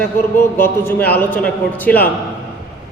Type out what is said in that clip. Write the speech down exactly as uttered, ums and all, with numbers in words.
করব। গত জুমে আলোচনা করছিলাম।